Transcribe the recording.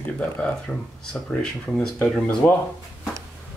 Give that bathroom separation from this bedroom as well.